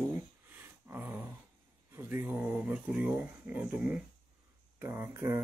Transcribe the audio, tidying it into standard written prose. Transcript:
A Freddieho Mercuryho domu, tak.